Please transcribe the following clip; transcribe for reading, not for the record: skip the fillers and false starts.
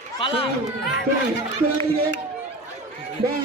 পালা। চলে এদিকে।